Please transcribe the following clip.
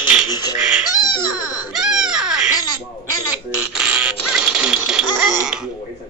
用了一个月的这样的一个磨练，哇，真的是从第一次维持我一成。